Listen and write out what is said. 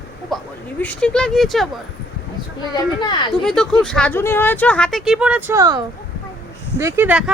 ও বাবা, লিপস্টিক লাগিয়েছে আবার। স্কুলে যাবে না? তুমি তো খুব সাজুনি হয়েছো। হাতে কি পরেছো দেখি দেখা।